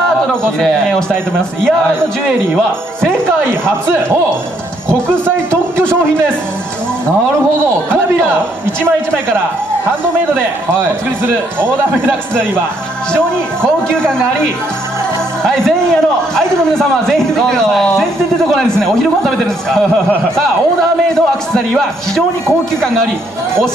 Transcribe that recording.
アートのご説明をしたいと思います。イヤーアートジュエリーは世界初国際特許商品です。なるほど。花びら一枚一枚からハンドメイドでお作りするオーダーメイドアクセサリーは非常に高級感があり、はい、全員アイドルの皆様は全員出てきてください。全然出てこないですね。お昼ご飯食べてるんですか。さあ、オーダーメイドアクセサリーは非常に高級感があり、お